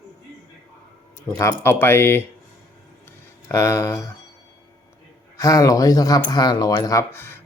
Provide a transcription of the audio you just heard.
ดูครับ เอาไป500นะครับ500นะครับ